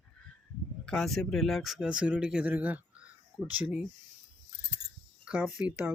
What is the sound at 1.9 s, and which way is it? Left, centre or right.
Speech, centre.